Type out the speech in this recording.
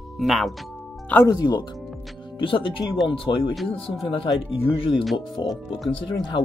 Now, how does he look? Just like the G1 toy, which isn't something that I'd usually look for, but considering how